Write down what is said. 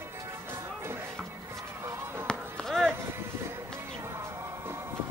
Hey!